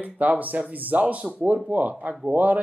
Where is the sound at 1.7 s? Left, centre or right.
Right.